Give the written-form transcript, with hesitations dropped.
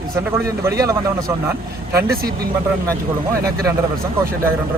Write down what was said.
Central college இந்த வழியால் வந்தவன சொன்னான், 2 சீட் வின் பண்ணுறேன்னு நினச்சிக்கொள்ளுங்க, எனக்கு 2.5 வருஷம், கௌசல்யா 2.5.